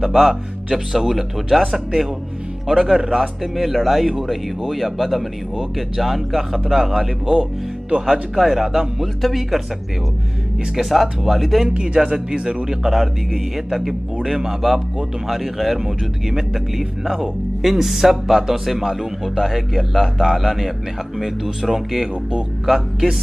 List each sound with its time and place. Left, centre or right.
0.0 s speech: centre
10.8 s speech: centre
11.7 s speech: centre
12.4 s a man's voice: right
12.6 s speech: centre